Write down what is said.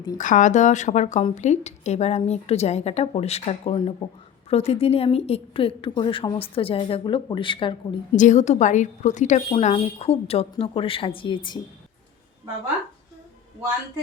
খাওয়া দাওয়া সবার কমপ্লিট। এবার আমি একটু জায়গাটা পরিষ্কার করে নেব। প্রতিদিনই আমি একটু একটু করে সমস্ত জায়গাগুলো পরিষ্কার করি, যেহেতু বাড়ির প্রতিটা কোণা আমি খুব যত্ন করে সাজিয়েছি। বাবা, 1।